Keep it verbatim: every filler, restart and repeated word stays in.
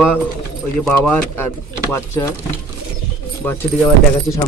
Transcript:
ওই যে বাবা আর বাচ্চা, বাচ্চাটিকে আবার দেখাচ্ছি।